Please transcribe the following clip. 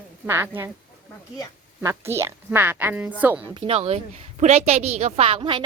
หมากหยัง หมากเกี้ยง หมากเกี้ยง หมากอันส้มพี่น้องเอ้ย ผู้ใดใจดีก็ฝากมาให้